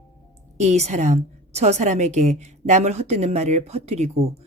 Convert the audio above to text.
이 사람 저 사람에게 남을 헛되는 말을 퍼뜨리고.